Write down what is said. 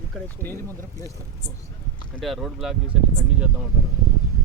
Stage ముందర place తక్కువ వస్తుంది. అంటే ఆ రోడ్ బ్లాక్ చేసి అట్లా కంటిన్యూ చేద్దామంటారు.